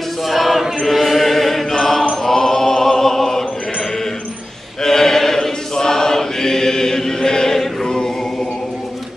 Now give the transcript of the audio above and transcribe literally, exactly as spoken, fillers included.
Gröna hagen, hälsa lillebror.